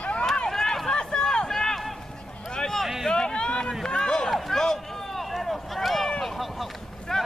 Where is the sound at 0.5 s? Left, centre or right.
Centre.